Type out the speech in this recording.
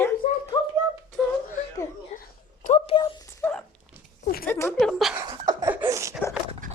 Güzel top yaptım. Top yaptım. Top yaptım.